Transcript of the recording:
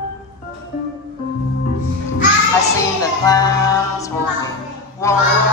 I see the clouds moving.